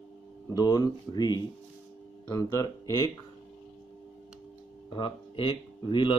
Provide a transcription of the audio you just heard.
दोन व्ही, नंतर एक, हा एक व्हीला.